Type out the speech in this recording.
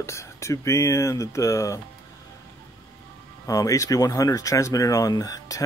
To being that the HB100 is transmitted on